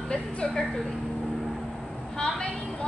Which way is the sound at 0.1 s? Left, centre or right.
Left.